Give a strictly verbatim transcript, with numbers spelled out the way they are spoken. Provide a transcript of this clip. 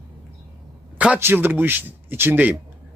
Kaç yıldır bu iş içindeyim.